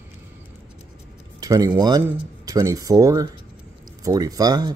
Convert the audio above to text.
21, 24, 45.